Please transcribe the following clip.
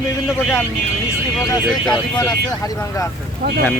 বিভিন্ন প্রকার মিষ্টি ভোগ আছে, কাটিমন আছে, হাড়িভাঙ্গা আছে। ভ্যান।